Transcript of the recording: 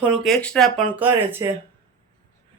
થોડુંક એક્સ્ટ્રા પણ કરે છે.